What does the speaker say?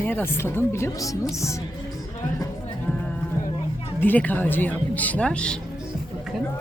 Neye rastladım biliyor musunuz? Dilek ağacı yapmışlar. Bakın.